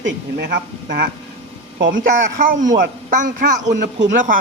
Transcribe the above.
ติดเห็นไหมครับนะฮะ ผมจะเข้าหมวดตั้งค่าอุณหภูมิและความ